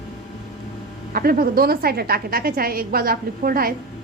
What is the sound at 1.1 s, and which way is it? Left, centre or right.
A woman's voice, right.